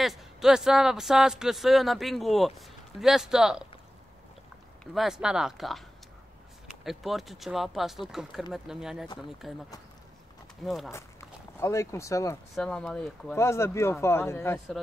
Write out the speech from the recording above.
To je sama Bosanski osvojio na bingu 220 maraka. I porciju ćevapa s lukom, krmetnom, janjetnom i kajmakom. Nora. Aleikum selam. Selam aleikum. Pozdrav bio hvaljen, haj.